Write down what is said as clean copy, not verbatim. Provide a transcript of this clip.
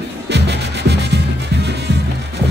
(no speech)